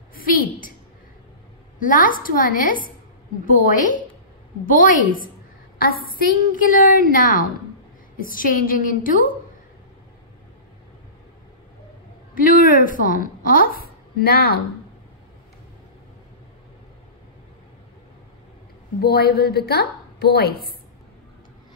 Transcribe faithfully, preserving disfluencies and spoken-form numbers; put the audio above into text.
Feet. Last one is boy, boys. A singular noun is changing into plural form of noun. Boy will become boys.